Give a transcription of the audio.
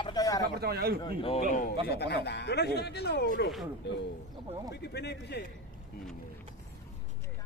Percaya. Gak percaya. Lho, lho, iya tenan ta. Lho, iki lho, lho. Lho. Apa ya? Iki bene iki sih.